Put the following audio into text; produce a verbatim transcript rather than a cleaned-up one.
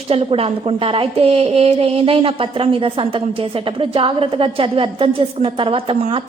కూడా అందుకుంటారు. అయితే ఏదైనా పత్రం మీద సంతకం చేసేటప్పుడు జాగ్రత్తగా చదివి అర్థం చేసుకున్న తర్వాత మాత్రమే.